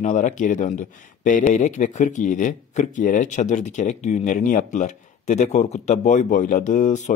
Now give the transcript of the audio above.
Alarak geri döndü. Beyrek ve 40 yiğidi 40 yere çadır dikerek düğünlerini yaptılar. Dede Korkut da boy boyladı, soy.